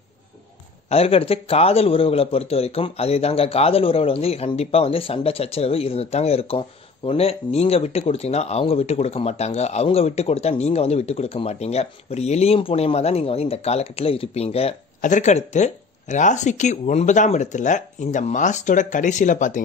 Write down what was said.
அதற்கடுத்து காதல் உறவுகளை பொறுத்த வரைக்கும் அதே தாங்க. காதல் உறவுல வந்து கண்டிப்பாக வந்து சண்டை சச்சரவு இருந்து தாங்க இருக்கும். ஒன்று நீங்கள் விட்டு கொடுத்தீங்கன்னா அவங்க விட்டு கொடுக்க மாட்டாங்க, அவங்க விட்டு கொடுத்தா நீங்கள் வந்து விட்டு கொடுக்க மாட்டீங்க. ஒரு எலியும் பூனையுமா தான் நீங்கள் வந்து இந்த காலகட்டத்தில் இருப்பீங்க. அதற்கடுத்து ராசிக்கு 9ஆம் இடத்துல இந்த மாசத்தோட கடைசியில் பார்த்தீங்கன்னா.